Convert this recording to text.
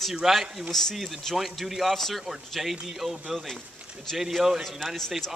To your right, you will see the Joint Duty Officer, or JDO building. The JDO is United States